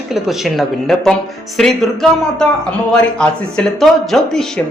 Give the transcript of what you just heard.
ప్రేక్షకులకు చిన్న విన్నపం. శ్రీ దుర్గామాత అమ్మవారి ఆశీస్సులతో జ్యోతిష్యం.